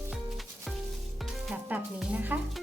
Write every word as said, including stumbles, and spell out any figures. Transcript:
แบบแบบนี้นะคะ